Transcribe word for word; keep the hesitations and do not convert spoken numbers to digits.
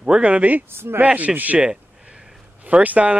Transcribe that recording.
We're gonna be smashing, smashing shit. shit. First on